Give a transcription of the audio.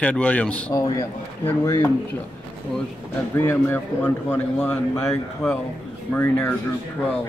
Ted Williams. Oh, yeah. Ted Williams was at VMF 121, MAG 12, Marine Air Group 12.